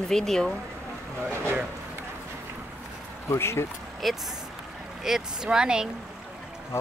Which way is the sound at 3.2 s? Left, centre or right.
Left.